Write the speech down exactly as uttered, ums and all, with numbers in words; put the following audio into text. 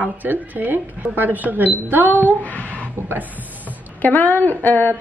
وثلث هيك، وبعدها بشغل الضوء وبس. كمان. آه.